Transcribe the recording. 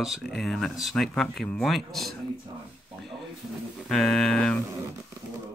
In Snakeback in white.